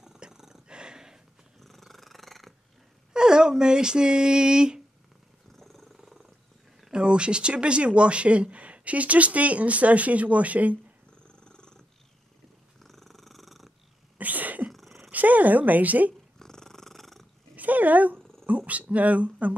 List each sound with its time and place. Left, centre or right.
0.0 s roar: centre
1.6 s cat: centre
3.1 s speech: centre
5.6 s purr: centre
6.9 s speech: centre
11.3 s purr: centre
12.8 s purr: centre
14.1 s sneeze: right
14.7 s a sound: centre
15.0 s a woman's voice: right
16.3 s purr: centre
17.6 s dog: right
18.7 s speech: right